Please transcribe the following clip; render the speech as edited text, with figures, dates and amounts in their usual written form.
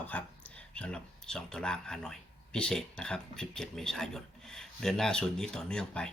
ครับสำหรับ 2 ตัวล่างฮานอยพิเศษนะครับ 17 เมษายน เดือนหน้าสูตรนี้ต่อเนื่องไป